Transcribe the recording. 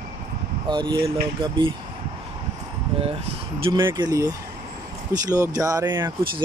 और ये लोग अभी जुम्मे के लिए कुछ लोग जा रहे हैं, कुछ।